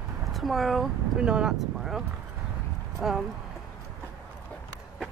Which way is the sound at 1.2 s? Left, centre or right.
Centre.